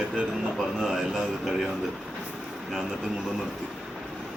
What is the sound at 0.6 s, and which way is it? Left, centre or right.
A man's voice, centre.